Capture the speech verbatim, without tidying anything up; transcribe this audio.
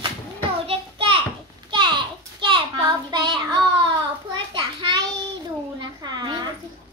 หนูจะแกะแกะแกะปอแปะออกเพื่อจะให้ดูนะคะ